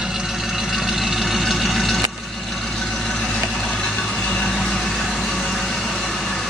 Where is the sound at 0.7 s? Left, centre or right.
Centre.